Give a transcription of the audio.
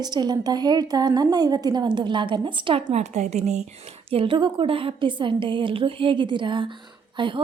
Style ಅಂತ ಹೇಳ್ತಾ ನನ್ನ ಇವತ್ತಿನ ಒಂದು ವ್ಲಾಗನ್ನು ಸ್ಟಾರ್ಟ್ ಮಾಡ್ತಾ ಇದ್ದೀನಿ. ಎಲ್ರಿಗೂ ಕೂಡ ಹ್ಯಾಪಿ ಸಂಡೇ. ಎಲ್ಲರೂ ಹೇಗಿದ್ದೀರಾ? I hope.